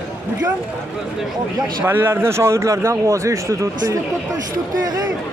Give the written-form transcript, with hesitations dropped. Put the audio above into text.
Bugun yakshanba. Bolalardan, shogirdlardan qilib olsak 3 ta 4 ta. 3 ta 4 ta, 3 4 ta yig'ing.